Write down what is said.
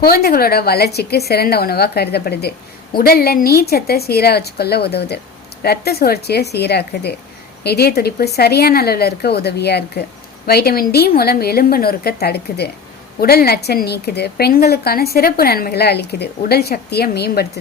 குழந்தைகளோட வளர்ச்சிக்கு சிறந்த உணவாக கருதப்படுது. உடல்ல நீர்ச்சத்தை சீராக வச்சுக்கொள்ள உதவுது. ரத்த சுழற்சியை சீராக்குது. இதய துடிப்பு சரியான அளவில் இருக்க உதவியா இருக்கு. வைட்டமின் டி மூலம் எலும்பு நொறுக்க தடுக்குது. உடல் நச்சன் நீக்குது. பெண்களுக்கான சிறப்பு நன்மைகளை அளிக்குது. உடல் சக்தியை மேம்படுத்துது.